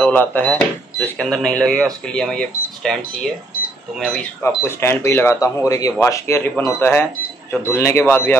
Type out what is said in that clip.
Role आता है जो इसके अंदर नहीं लगेगा, उसके लिए हमें ये स्टैंड चाहिए। तो मैं अभी इसको आपको स्टैंड पे ही लगाता हूँ। और एक ये wash care ribbon होता है जो धुलने के बाद भी।